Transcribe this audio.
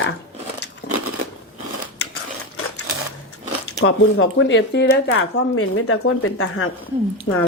ขอบคุณขอบคุณ FC แล้วจ้าคอมเมนต์มิตรคนเป็นตาหักน่า